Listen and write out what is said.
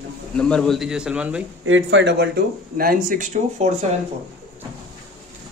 Number बोल दीजिए सलमान भाई। 8522962474।